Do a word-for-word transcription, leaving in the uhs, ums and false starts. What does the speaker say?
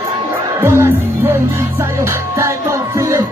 मलाई रोली चाहियो, टाइममा।